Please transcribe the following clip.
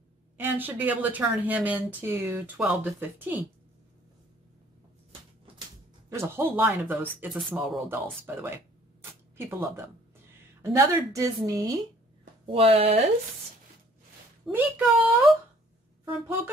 And should be able to turn him into 12 to 15. There's a whole line of those It's a Small World dolls, by the way. People love them. Another Disney was Meeko from